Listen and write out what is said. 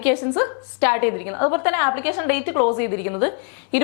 Applications start ചെയ്തിരിക്കുന്നത്. അതുപോലെ തന്നെ application date close ചെയ്തിരിക്കുന്നത്.